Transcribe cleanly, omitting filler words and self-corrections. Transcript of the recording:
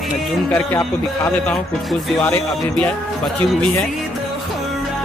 मैं जूम करके आपको दिखा देता हूँ, कुछ कुछ दीवारें अभी भी बची हुई है।